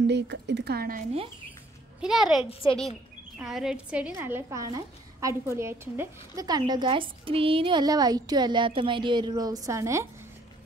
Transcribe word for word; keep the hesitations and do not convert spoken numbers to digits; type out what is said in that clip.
ഇത് കാണാൻ. പിന്നെ റെഡ് ചെടി, ആ റെഡ് ചെടി നല്ല കാണാൻ അടിപൊളിയായിട്ടുണ്ട്. ഇത് കണ്ടോ ഗായ്സ്, ഗ്രീനും അല്ല വൈറ്റും അല്ലാത്ത മാതിരി ഒരു റോസാണ്.